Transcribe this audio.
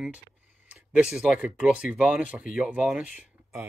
This is like a glossy varnish, like a yacht varnish.